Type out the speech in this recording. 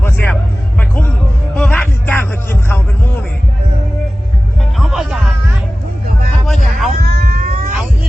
บ่แซ่บมันคุ้มเมื่อวานนี่จ้างเขากินเขาวเป็นหมู่แหม่ เอาบ่อยาก เอาบ่อยากเอา อี